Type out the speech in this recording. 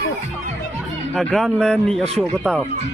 A ground le ni a suak ka tau.